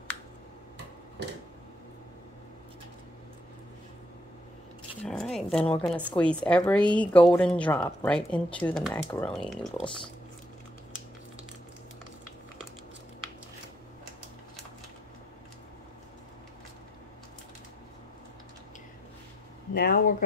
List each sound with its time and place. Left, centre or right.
1.2 s a sound: right
5.0 s a woman's voice: centre
19.7 s speech: left